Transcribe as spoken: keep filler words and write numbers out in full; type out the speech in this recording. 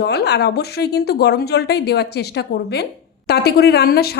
জল, আর অবশ্যই কিন্তু গরম জলটাই দেওয়ার চেষ্টা করবেন, তাতে করে রান্নার।